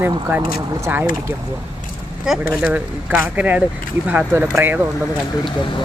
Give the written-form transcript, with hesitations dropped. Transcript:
3:45 നമ്മൾ ചായ കുടിക്കാൻ പോവാം. ഇവിടെ വല്ല കാക്കനാട് ഈ ഭാഗത്ത് വല്ല പ്രേതം ഉണ്ടെന്ന് കണ്ടുപിടിക്കാൻ പോവാം.